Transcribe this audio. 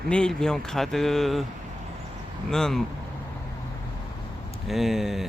내일 배움 카드는 예,